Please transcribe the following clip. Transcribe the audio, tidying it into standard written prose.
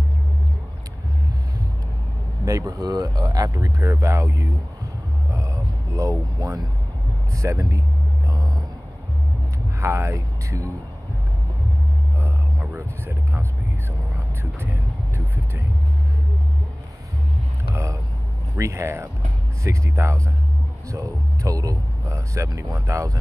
Neighborhood after repair value, low 170, high 2. My realtor said the comps be somewhere around 210, 215. Rehab 60,000. So total 71,000.